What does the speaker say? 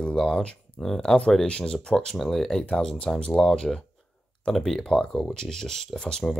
Large. Alpha radiation is approximately 8,000 times larger than a beta particle, which is just a fast-moving